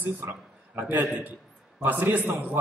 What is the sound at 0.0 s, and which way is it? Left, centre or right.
A man's voice, right.